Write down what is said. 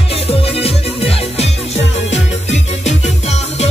Tôi xin hẹn kiếp sau này.